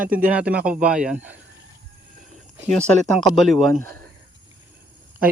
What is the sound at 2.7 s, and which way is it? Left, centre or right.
Speech, centre.